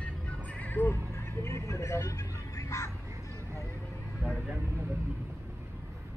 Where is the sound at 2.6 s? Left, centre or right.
Left.